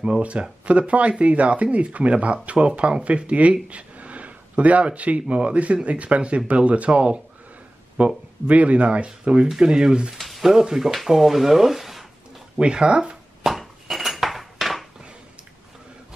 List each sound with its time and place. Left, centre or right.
0.0 s speech: right
10.1 s a sound: centre
10.6 s speech: centre
12.5 s speech: centre
13.4 s dishes: centre